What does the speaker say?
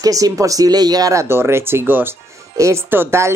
Que es imposible llegar a torre, chicos. Es totalmente